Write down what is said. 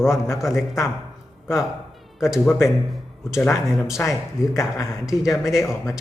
แล้วก็ rectum ก็ถือว่าเป็นอุจจาระในลำไส้หรือกากอาหารที่จะไม่ได้ออกมา